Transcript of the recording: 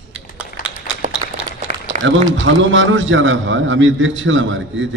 এবং ভালো মানুষ যারা হয়, আমি দেখছিলাম আর কি যে।